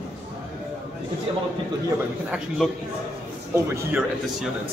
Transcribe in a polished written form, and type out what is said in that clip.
You can see a lot of people here, but we can actually look over here at this unit.